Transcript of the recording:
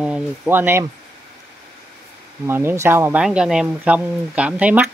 của anh em, mà miễn sao mà bán cho anh em không cảm thấy mắc.